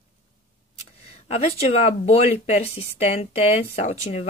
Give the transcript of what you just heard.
Aveți ceva boli persistente sau cineva